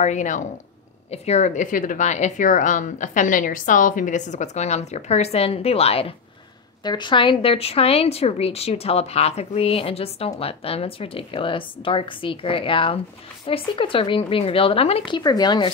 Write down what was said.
You know, if you're the divine, if you're a feminine yourself, maybe this is what's going on with your person. They lied. They're trying to reach you telepathically, and just don't let them. It's ridiculous. Dark secret, yeah. Their secrets are being revealed, and I'm going to keep revealing their